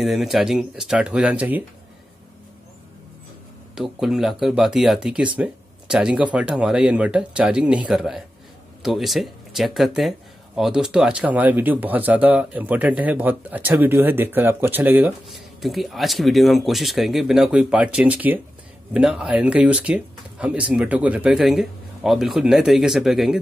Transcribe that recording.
देर में charging start हो जाना चाहिए। तो कुल मिलाकर बात ये आती है कि इसमें चार्जिंग का फॉल्ट है, हमारा ये इन्वर्टर चार्जिंग नहीं कर रहा है, तो इसे चेक करते हैं। और दोस्तों आज का हमारा वीडियो बहुत ज़्यादा इंपॉर्टेंट है, बहुत अच्छा वीडियो है, देखकर आपको अच्छा लगेगा, क्योंकि आज की वीडियो में हम कोशिश करेंगे बिना कोई पार्ट चेंज किए, बिना आयरन का यूज़ किए हम इस इन्वर्टर को रिपेयर करेंगे और बिल्कुल नए तरीके से रिपेयर करेंगे।